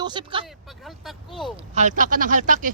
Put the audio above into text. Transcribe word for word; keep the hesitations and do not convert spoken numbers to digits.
Yusip ka. Paghaltak ko. Haltak ka ng haltak eh.